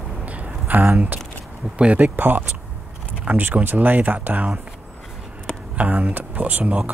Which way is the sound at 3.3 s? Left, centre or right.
Right.